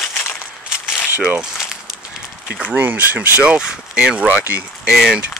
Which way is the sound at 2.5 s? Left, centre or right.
Centre.